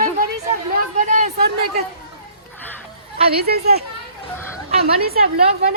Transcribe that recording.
Manisha blog બનાવે સરને કે આ વિજય સર, આ મનીષા બ્લોગ બનાવે.